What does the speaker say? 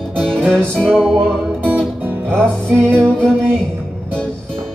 And there's no one I feel beneath.